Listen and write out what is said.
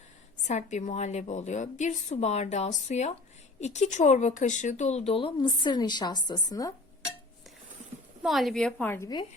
Sert bir muhallebi oluyor. Bir su bardağı suya 2 çorba kaşığı dolu dolu mısır nişastasını muhallebi yapar gibi.